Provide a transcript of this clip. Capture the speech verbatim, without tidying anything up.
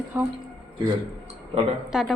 খাও। ঠিক আছে, টাটা। টাটা।